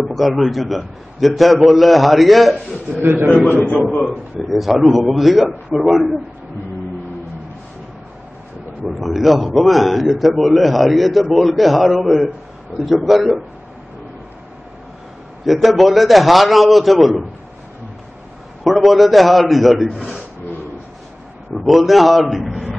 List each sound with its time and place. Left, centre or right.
0.0 s a man's voice: centre
3.0 s a man's voice: right
4.4 s a man's voice: centre
8.8 s a man's voice: centre
15.4 s a man's voice: centre
18.6 s a man's voice: centre
21.5 s a man's voice: centre